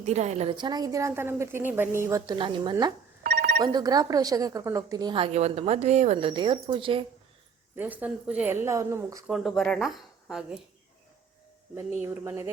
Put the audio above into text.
ಇದ್ದೀರಾ? ಎಲ್ಲರೂ ಚೆನ್ನಾಗಿದ್ದೀರಾ ಅಂತ ನಂಬಿರ್ತೀನಿ. ಬನ್ನಿ, ಇವತ್ತು ನಾನು ನಿಮ್ಮನ್ನು ಒಂದು ಗೃಹ ಪ್ರವೇಶಕ್ಕೆ ಕರ್ಕೊಂಡು ಹೋಗ್ತೀನಿ. ಹಾಗೆ ಒಂದು ಮದುವೆ, ಒಂದು ದೇವ್ರ ಪೂಜೆ, ದೇವಸ್ಥಾನದ ಪೂಜೆ ಎಲ್ಲವನ್ನು ಮುಗಿಸ್ಕೊಂಡು ಬರೋಣ. ಹಾಗೆ ಬನ್ನಿ, ಇವ್ರ ಮನೆದೇ.